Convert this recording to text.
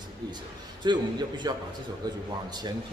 历史，所以我们就必须要把这首歌曲往前。